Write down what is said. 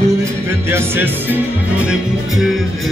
Vuélvete asesino de mujeres.